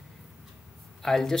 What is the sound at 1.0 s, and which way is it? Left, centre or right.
Speech, centre.